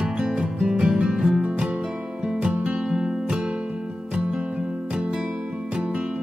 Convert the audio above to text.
(no speech)